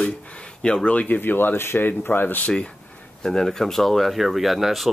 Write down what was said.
You know, really give you a lot of shade and privacy. And then it comes all the way out here. We got a nice little